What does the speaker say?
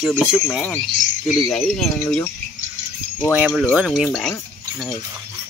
Chưa bị xước mẻ, chưa bị gãy nha cô chú. Ô em lửa là nguyên bản này.